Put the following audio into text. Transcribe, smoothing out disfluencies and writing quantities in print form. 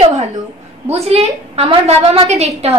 ভালো, বুঝলেন? আমার বাবা মাকে দেখতে হবে।